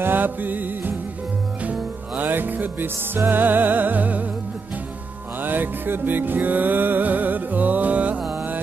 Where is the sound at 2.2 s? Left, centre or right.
Right.